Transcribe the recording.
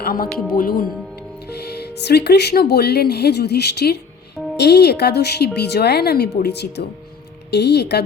আমাকে বলুন। শ্রীকৃষ্ণ বললেন, হে যুধিষ্ঠির, এই একাদশী বিজয়া নামে পরিচিত। এই